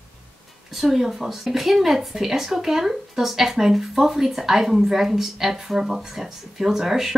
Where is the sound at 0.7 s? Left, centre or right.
Centre.